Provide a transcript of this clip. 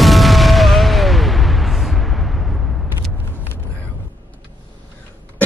Now.